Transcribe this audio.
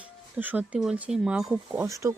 তো সত্যি বলছি, মা খুব কষ্ট।